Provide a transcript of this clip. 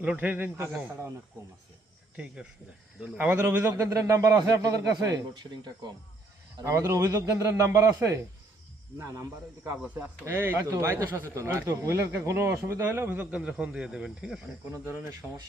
Load shedding তো কম। ছাড়া অনেক কম আছে। ঠিক আছে। আমাদের অভিযোগ কেন্দ্রের নাম্বার আছে আপনাদের কাছে? লোডশেডিংটা কম। আমাদের অভিযোগ কেন্দ্রের নাম্বার আছে? না, নাম্বার ওই যে কাগজে আছে। এই তো ভাই তো সচেতন। হয়তো মহিলার কোনো অসুবিধা হলে অভিযোগ কেন্দ্রে ফোন দিয়ে দেবেন, ঠিক আছে? মানে কোনো ধরনের সমস্যা।